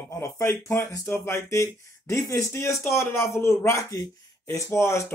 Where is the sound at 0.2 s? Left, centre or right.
Left.